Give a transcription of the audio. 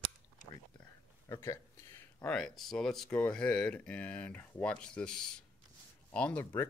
Right there. Okay. All right, so let's go ahead and watch this on the brick.